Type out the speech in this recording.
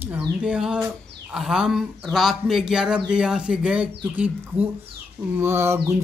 हमके यहाँ हम रात में 11 बजे यहाँ से गए, क्योंकि।